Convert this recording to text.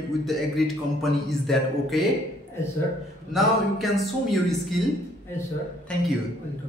With the agreed company, is that okay? Yes, sir. Now you can show me your skill. Yes, sir. Thank you. Welcome.